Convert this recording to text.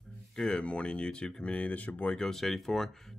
Good morning, YouTube community. This is your boy Ghost84.